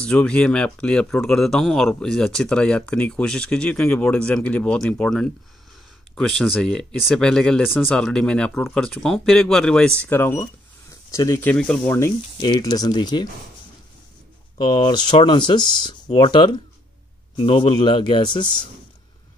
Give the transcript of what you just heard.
जो भी है मैं आपके लिए अपलोड कर देता हूं और अच्छी तरह याद करने की कोशिश कीजिए, क्योंकि बोर्ड एग्जाम के लिए बहुत इंपॉर्टेंट क्वेश्चन है ये। इससे पहले के लेसन्स ऑलरेडी मैंने अपलोड कर चुका हूं, फिर एक बार रिवाइज कराऊंगा। चलिए chemical bonding 8 lesson देखिए और short answers, water, noble gases।